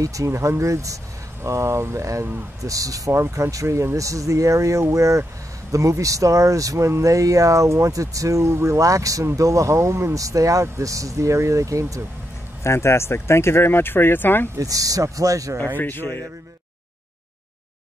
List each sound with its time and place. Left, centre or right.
0.0 s speech: right
2.6 s speech: right
3.1 s speech: right
8.5 s speech: right
10.2 s speech: right
12.6 s speech: left
14.6 s speech: right
15.6 s speech: left